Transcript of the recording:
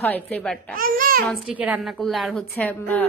হয় ফ্লেভারটা ননস্টিকে রান্না করলে। আর হচ্ছে।